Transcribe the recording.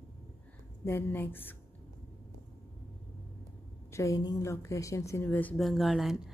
Then next, training locations in West Bengal and